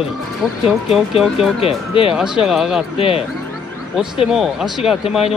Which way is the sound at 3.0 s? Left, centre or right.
Centre.